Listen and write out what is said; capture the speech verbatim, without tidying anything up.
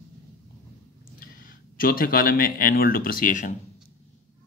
चौथे कॉलम में annual depreciation.